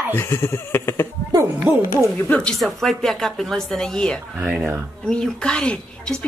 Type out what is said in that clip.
Boom, boom, boom. You built yourself right back up in less than a year. I know. I mean, you got it. Just